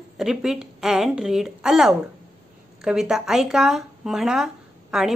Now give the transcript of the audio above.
Repeat and read aloud. कविता ऐका, म्हणा आणि.